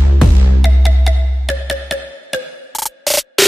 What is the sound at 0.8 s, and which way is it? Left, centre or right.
Music, centre.